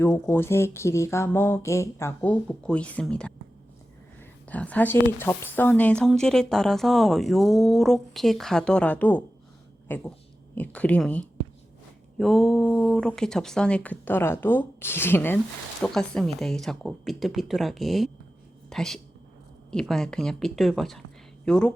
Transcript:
요곳의 길이가 뭐게? 라고 묻고 있습니다. 자, 사실 접선의 성질에 따라서 요렇게 가더라도, 아이고, 이 그림이 요렇게 접선을 긋더라도 길이는 똑같습니다. 이게 자꾸 삐뚤삐뚤하게. 다시 이번에 그냥 삐뚤 버전. 요렇게.